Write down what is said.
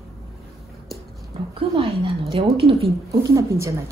6枚なので、大きなピン、大きなピンじゃない。